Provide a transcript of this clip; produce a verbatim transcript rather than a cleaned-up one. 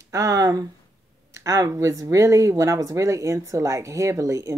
Um, I was really, when I was really into like heavily